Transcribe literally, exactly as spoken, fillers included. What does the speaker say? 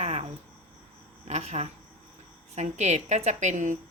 าว นะคะ สังเกตก็จะเป็น